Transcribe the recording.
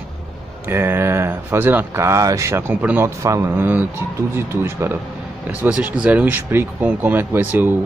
Fazendo a caixa, comprando alto-falante, tudo e tudo, cara. Se vocês quiserem eu explico como é que vai ser o